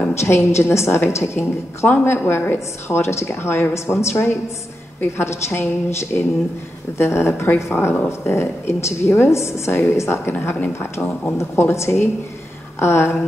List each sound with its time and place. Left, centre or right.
0.1 s a woman's voice: left